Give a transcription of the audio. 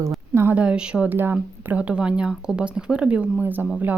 Нагадаю, що для приготування ковбасних виробів ми замовляли.